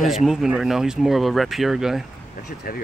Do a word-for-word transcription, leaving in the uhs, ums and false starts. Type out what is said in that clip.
His movement right now, he's more of a rapier guy. That shit's heavy.